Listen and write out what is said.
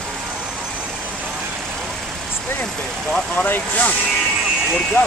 Ստե եմ բեր, Արայիկ ջան, որ գա։